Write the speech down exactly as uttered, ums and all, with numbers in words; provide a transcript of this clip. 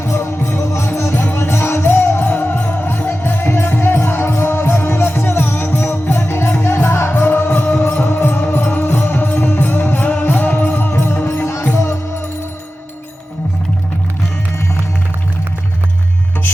तुकोबाचा धर्म जागो. चरणी लक्ष लागो. चरणी लक्ष लागो. चरणी लक्ष लागो.